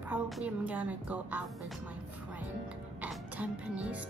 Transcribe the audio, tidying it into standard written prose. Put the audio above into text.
Probably I'm gonna go out with my friend at Tampines.